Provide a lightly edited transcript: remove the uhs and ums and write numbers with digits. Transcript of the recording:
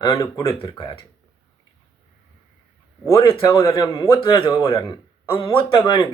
அவனுக்கு கொடுத்திருக்கிறார். ஒரு சகோதரன், மூத்த சகோதரன், அவன் மூத்தவனுக்கு.